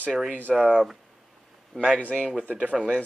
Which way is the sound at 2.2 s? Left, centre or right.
Centre.